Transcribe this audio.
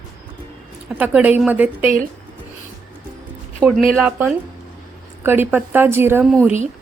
आता कढईमध्ये तेल, फोडणीला आपण कढीपत्ता, जिरं, मोहरी.